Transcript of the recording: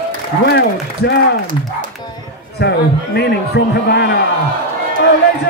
Well done. So, meaning from Havana. Oh, ladies.